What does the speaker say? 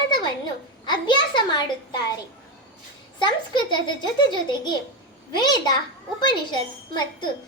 ಅಭ್ಯಾಸ ಮಾಡುತ್ತಾರೆ. ಸಂಸ್ಕೃತದ ಜೊತೆ ಜೊತೆಗೆ ವೇದ, ಉಪನಿಷತ್ ಮತ್ತು.